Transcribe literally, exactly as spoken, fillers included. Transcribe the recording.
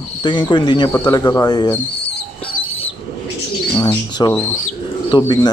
Tingin ko hindi niya pa talaga kaya yan. Ayan, so, tubig na.